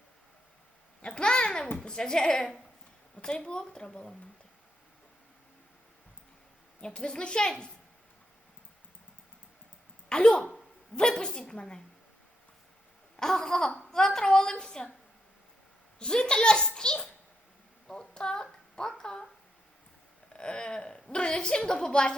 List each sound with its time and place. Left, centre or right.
1.0 s babbling: left
1.8 s a child's voice: centre
6.8 s a woman's voice: left
10.1 s a woman's voice: left
13.1 s a child's voice: centre
16.0 s a woman's voice: centre
17.8 s a sound: centre
20.3 s a woman's voice: left